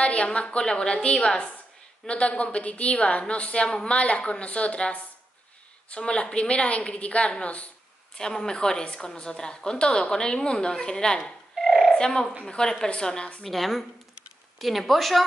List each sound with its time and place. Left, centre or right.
0.0 s a woman's voice: left
8.2 s a woman's voice: centre
11.5 s a sound: centre
11.9 s a woman's voice: centre
13.4 s a woman's voice: centre